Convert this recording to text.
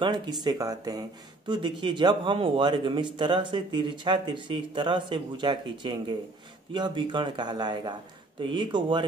किससे कहते हैं? तो देखिए, जब हम वर्ग में इस तरह से तिरछा तिरछी इस तरह से भुजा खींचेंगे तो यह विकर्ण कहलाएगा। तो एक वर्ग।